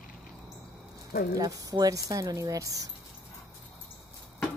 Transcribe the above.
La fuerza del universo.